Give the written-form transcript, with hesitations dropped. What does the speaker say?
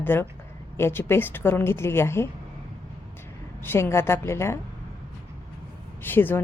अद्रक याची पेस्ट करून घेतलेली आहे. शेंगात आपल्याला शिजवून.